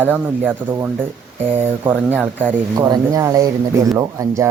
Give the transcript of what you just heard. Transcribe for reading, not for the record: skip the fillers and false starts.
സ്ഥലമൊന്നും ഇല്ലാത്തത് കൊണ്ട് കുറഞ്ഞ ആൾക്കാർ കുറഞ്ഞ ആളെ ഇരുന്നിട്ടുള്ളൂ.